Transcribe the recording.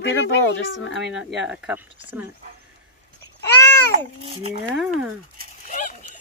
Get a bowl, just a minute. I mean, yeah, a cup, just a minute. Yeah.